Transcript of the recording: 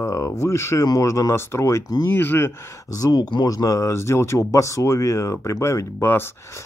Выше, можно настроить ниже звук, можно сделать его басовее, прибавить бас.